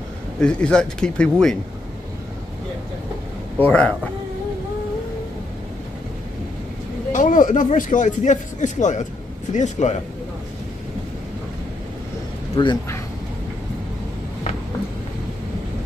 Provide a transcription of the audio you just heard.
Is that to keep people in? Yeah, definitely. Or out? Oh look, another escalator to the escalator. To the escalator. Brilliant.